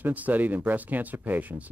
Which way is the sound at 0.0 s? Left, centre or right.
Right.